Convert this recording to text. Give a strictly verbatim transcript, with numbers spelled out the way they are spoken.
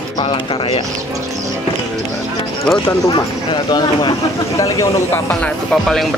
Palangkaraya. Oh, tuan rumah. Nah, tuan rumah. Kita lagi menunggu kapal, nah itu kapal yang